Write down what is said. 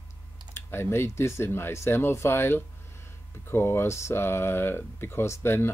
I made this in my SAML file because then